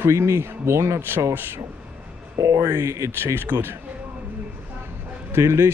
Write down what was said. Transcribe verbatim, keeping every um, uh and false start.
Creamy walnut sauce. Oi, it tastes good. Delicious.